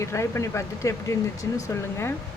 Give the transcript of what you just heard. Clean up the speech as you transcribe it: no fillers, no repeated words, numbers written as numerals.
Try பண்ணி பார்த்துட்டு எப்படி இருந்துச்சுன்னு சொல்லுங்கள்.